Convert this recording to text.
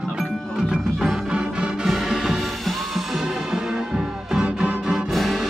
Of composers.